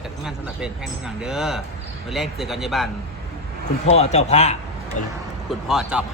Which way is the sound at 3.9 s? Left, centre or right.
Centre.